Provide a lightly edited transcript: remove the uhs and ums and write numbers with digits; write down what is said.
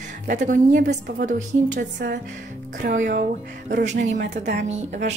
Dlatego nie bez powodu Chińczycy kroją różnymi metodami warzywa.